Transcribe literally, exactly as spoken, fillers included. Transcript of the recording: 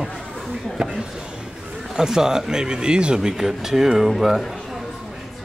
I thought maybe these would be good too, but.